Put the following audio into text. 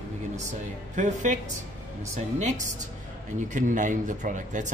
We're going to say perfect. I'm going to say next, and you can name the product. That's